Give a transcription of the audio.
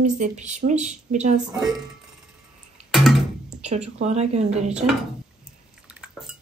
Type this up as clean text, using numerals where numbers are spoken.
De pişmiş. Biraz çocuklara göndereceğim.